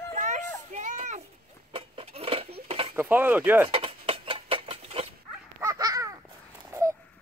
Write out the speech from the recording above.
Hva skjer? Hva faen er det dere gjør?